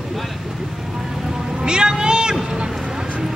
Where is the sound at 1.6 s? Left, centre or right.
Right.